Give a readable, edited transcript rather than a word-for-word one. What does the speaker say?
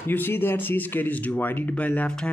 You see that c square is divided by left hand.